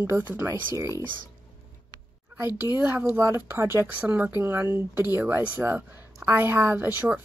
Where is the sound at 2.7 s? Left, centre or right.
Right.